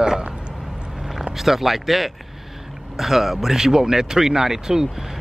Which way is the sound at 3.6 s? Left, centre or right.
Centre.